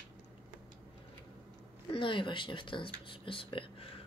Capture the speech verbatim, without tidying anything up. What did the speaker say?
No i właśnie w ten sposób ja sobie.